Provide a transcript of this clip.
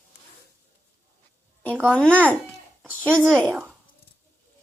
이거는 슈즈예요.